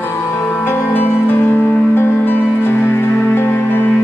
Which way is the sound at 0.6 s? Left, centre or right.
Left.